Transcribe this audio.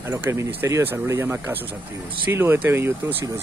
A lo que el Ministerio de Salud le llama casos activos. Siloé TV en YouTube, Siloé.